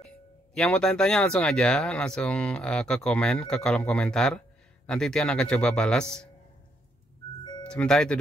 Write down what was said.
Yang mau tanya-tanya langsung aja, langsung ke komen, ke kolom komentar. Nanti Tian akan coba balas. Sementara itu.